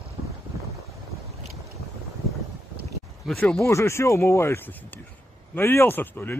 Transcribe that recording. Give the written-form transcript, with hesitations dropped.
Ну что, будешь еще умываешься, сидишь? Наелся, что ли?